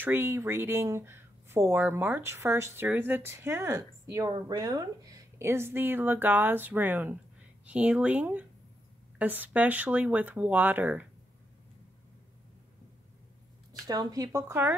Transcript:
Tree reading for March 1st through the 10th. Your rune is the Laguz rune. Healing, especially with water. Stone People card.